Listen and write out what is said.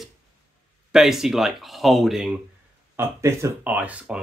Basically like holding a bit of ice on